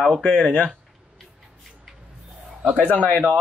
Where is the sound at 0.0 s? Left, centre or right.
Left.